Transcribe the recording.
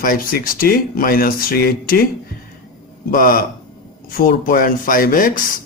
560 minus 380 বা 4.5x।